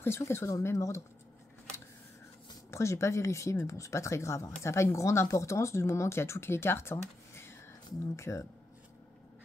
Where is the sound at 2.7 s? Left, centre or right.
Left.